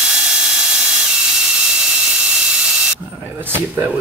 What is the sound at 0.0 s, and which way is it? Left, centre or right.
Ratchet, centre.